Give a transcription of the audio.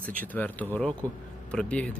24 року, пробіг.